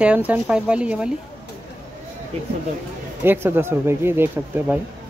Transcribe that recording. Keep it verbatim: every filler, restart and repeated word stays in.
Seven seven five वाली, ये वाली एक सौ दस। एक सौ दस रुपये की, देख सकते हो भाई।